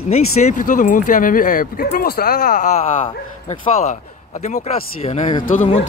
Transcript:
Nem sempre todo mundo tem a mesma... Porque pra mostrar como é que fala? A democracia, né? Todo mundo